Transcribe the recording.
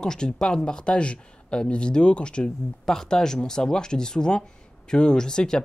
Quand je te partage mes vidéos, quand je te partage mon savoir, je te dis souvent que je sais qu'il y a